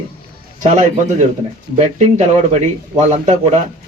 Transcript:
చాలా ఇబ్బందులు జరుగుతున్నాయి. బెట్టింగ్ అలవాటు పడి వాళ్ళంతా కూడా.